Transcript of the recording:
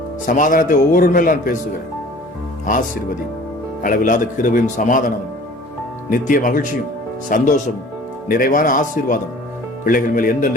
சமாதானத்தை ஒவ்வொரு மேல் நான் பேசுகிறேன். ஆசீர்வதி. அளவில்லாத கிருபையும் சமாதானமும் நித்திய மகிழ்ச்சியும் சந்தோஷமும் நிறைவான ஆசீர்வாதம் பிள்ளைகள் மேல் எந்த.